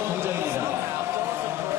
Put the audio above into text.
동작입니다.